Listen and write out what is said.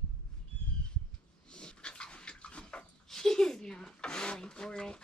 He's not going for it.